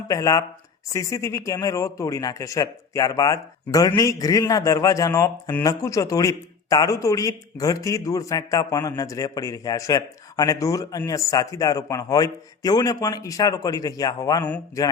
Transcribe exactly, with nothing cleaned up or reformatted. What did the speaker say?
પહેલા સીસીટીવી કેમેરો તોડી નાખે છે. ત્યારબાદ ઘરની ગ્રીલના દરવાજાનો નકુચો તોડી, તાળું તોડી ઘરથી દૂર ફેંકતા પણ નજરે પડી રહ્યા છે અને દૂર અન્ય સાથીદારો પણ હોય તેઓને પણ ઈશારો કરી રહ્યા હોવાનું જણાય.